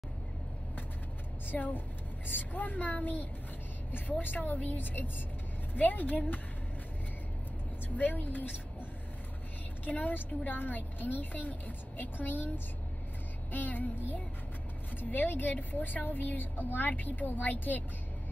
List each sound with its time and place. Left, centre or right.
1.5 s a woman's voice: left
4.4 s a woman's voice: left
7.9 s a woman's voice: left
9.8 s a woman's voice: left
13.5 s child singing: left
15.0 s a woman's voice: left